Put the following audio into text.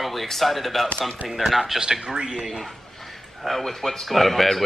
Probably excited about something. They're not just agreeing with what's going on. Not a bad way.